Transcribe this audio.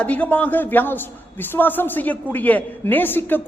அதிகமாக விசுவாசம் செய்யக்கூடிய, நேசிக்க.